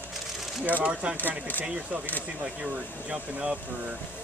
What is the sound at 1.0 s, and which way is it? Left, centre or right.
Speech, right.